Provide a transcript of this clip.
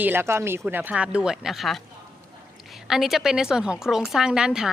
แล้วก็มีคุณภาพด้วยนะคะ อันนี้จะเป็นในส่วนของโครงสร้างด้านท้าย